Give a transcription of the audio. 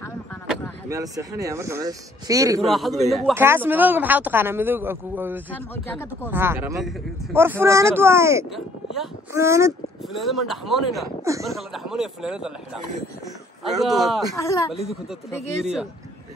Meel seexanaya marka meesha. Fiiri. Raaxadu inagu waxa Kaas madowga maxaa u taqaanaa? Madowga oo kugu Kan oo jaakada ku hoos. Haa. Garamad. War funaanad waaye. Ya. Funaanad. Funaanad ma dhaxmoonayna? Marka la dhaxmoonaya funaanada la xidhaa. Adaa bal idinku dadka fiiriya.